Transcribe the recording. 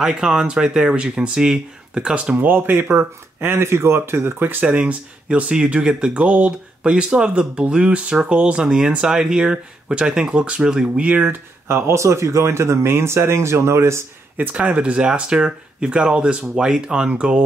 Icons right there, which you can see, the custom wallpaper, and if you go up to the quick settings, you'll see you do get the gold, but you still have the blue circles on the inside here, which I think looks really weird. Also, if you go into the main settings, you'll notice it's kind of a disaster. You've got all this white on gold.